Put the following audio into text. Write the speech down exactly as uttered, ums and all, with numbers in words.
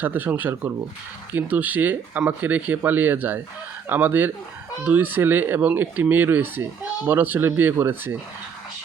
সাথে সংসার করব। কিন্তু সে আমাকে রেখে পালিয়ে যায়। আমাদের দুই ছেলে এবং একটি মেয়ে রয়েছে। বড় ছেলে বিয়ে করেছে।